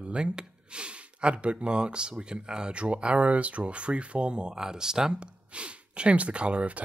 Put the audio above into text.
Link. Add bookmarks. We can draw arrows, draw freeform, or add a stamp. Change the color of text.